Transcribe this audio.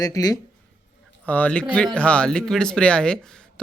Directly liquid, हा liquid spray आहे.